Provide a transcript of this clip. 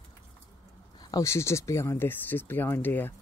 Oh, she's just behind this. She's behind here.